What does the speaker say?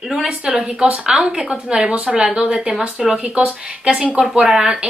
Lunes Teológicos, aunque continuaremos hablando de temas teológicos que se incorporarán.